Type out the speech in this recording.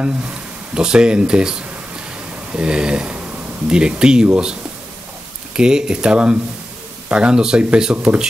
Docentes, directivos, que estaban pagando 6 pesos por